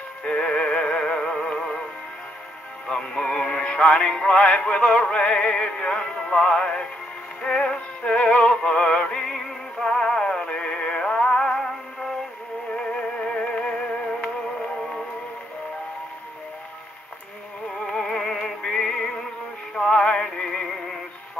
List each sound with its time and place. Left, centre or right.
0.2 s music: centre
2.9 s synthetic singing: centre
7.4 s music: centre
11.5 s music: centre
12.7 s music: centre
17.6 s music: centre